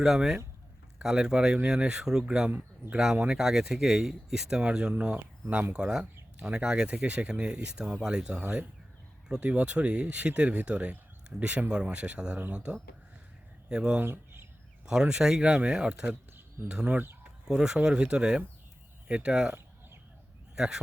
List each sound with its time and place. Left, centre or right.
0.0 s speech: centre
2.5 s speech: right
3.2 s speech: centre
5.7 s speech: centre
14.0 s a sound: right
14.8 s speech: centre
16.6 s speech: right
17.6 s speech: centre
20.6 s speech: centre